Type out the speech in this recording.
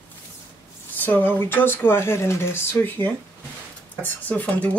So I will just go ahead and sew here. So from the